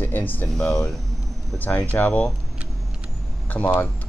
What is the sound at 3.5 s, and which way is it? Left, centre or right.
Speech, left.